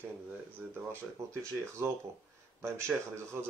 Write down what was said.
כן, זה דבר, מוטיב שיחזור פה. בהמשך, אני זוכר את זה.